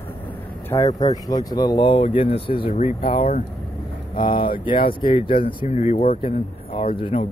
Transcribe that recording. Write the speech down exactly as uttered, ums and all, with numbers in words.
Tire pressure looks a little low. Again, this is a repower. Uh, gas gauge doesn't seem to be working, or there's no